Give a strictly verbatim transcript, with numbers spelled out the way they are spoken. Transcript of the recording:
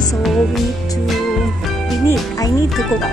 So we need to, we need, I need to go out.